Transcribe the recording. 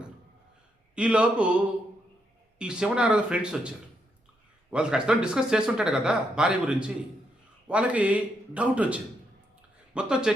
ఈలోపు ఈ శివనారాయణ ఫ్రెండ్స్ వచ్చారు. వాళ్ళు ఖచ్చితంగా డిస్కస్ చేస్తుంటాడు కదా భార్య గురించి. వాళ్ళకి డౌట్ వచ్చింది. మొత్తం చెక్.